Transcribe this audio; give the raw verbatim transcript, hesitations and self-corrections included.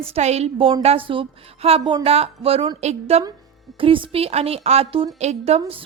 Style बोंडा soup. हा बोंडा वरून एकदम क्रिस्पी आणि आतून एकदम.